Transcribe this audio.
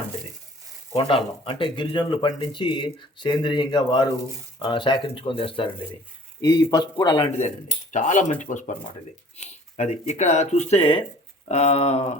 అండి ఇది కొండ అల్లం అంటే గిరిజనులు పండించి సేంద్రియంగా వారు సేకరించుకొని తెస్తారండి ఇది. ఈ పసుపు కూడా అలాంటిదేనండి, చాలా మంచి పసుపు అనమాట ఇది. అది ఇక్కడ చూస్తే.